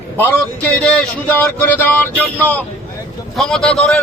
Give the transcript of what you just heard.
ভারতকে দেশ উজাড় করে দেওয়ার জন্য ক্ষমতাধরের।